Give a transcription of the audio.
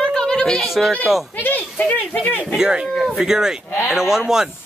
Big circle. Figure eight, figure eight, figure eight. Figure eight, figure eight. And a 1-1.